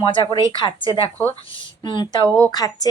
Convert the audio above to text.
মজা করেই খাচ্ছে দেখো। তা ও খাচ্ছে।